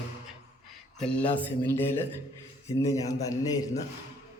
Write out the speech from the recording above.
ഇതെല്ലാം സിമെൻറ്റേൽ ഇന്ന് ഞാൻ തന്നെ ഇരുന്ന്.